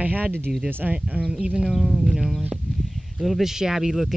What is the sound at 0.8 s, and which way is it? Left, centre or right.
Speech, right.